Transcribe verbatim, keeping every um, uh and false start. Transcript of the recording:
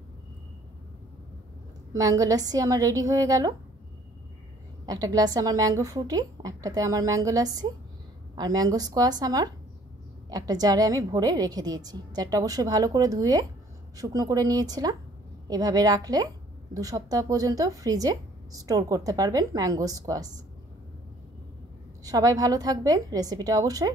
Mango lassi আমার ready হয়ে গেল। একটা গ্লাসে আমার ম্যাঙ্গো ফ্রুটি, একটাতে আমার ম্যাঙ্গো লাস্সি, আর ম্যাঙ্গো স্কোয়াশ আমার একটা জারে আমি ভরে রেখে দিয়েছি। জারটা অবশ্যই ভালো করে ধুয়ে শুকনো করে নিয়েছিলাম। এভাবে রাখলে দু সপ্তাহ পর্যন্ত ফ্রিজে স্টোর করতে পারবেন ম্যাঙ্গো স্কোয়াশ। সবাই ভালো থাকবেন। রেসিপিটা অবশ্যই।